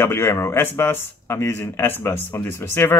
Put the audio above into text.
PWM or SBUS. I'm using SBUS on this receiver.